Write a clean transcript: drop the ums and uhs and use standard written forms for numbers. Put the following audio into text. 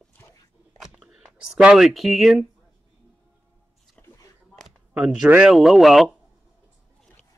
Scarlett Keegan. Andrea Lowell.